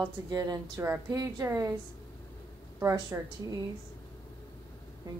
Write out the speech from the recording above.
To get into our PJs, brush our teeth, and